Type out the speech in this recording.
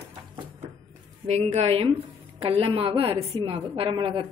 வெங்காயம், கடல மாவு, அரிசி மாவு, வரமிளகாய்.